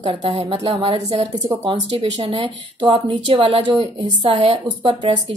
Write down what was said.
करता है। मतलब हमारा जैसे अगर किसी को कॉन्स्टिपेशन है तो आप नीचे वाला जो हिस्सा है उस पर प्रेस।